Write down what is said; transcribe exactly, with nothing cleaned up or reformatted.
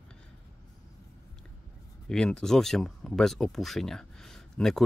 Він зовсім без опушення. Не.